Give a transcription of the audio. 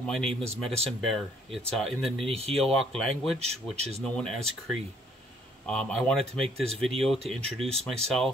My name is Medicine Bear. It's in the Nehiyawak language, which is known as Cree. I wanted to make this video to introduce myself.